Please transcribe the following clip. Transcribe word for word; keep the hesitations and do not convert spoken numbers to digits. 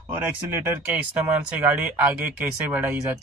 और एक्सीलेटर के इस्तेमाल से गाड़ी आगे कैसे बढ़ाई जाती।